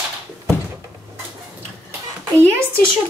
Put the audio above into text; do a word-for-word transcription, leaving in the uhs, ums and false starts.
Есть еще.